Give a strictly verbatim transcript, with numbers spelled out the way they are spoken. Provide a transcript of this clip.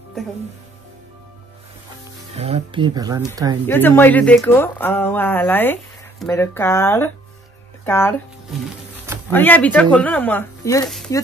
देखाउनु। Happy Valentine. यो चाहिँ मैले दिएको उहाँलाई मेरो कार्ड कार्ड। अनि यहाँभित्र खोल्नु न म यो यो।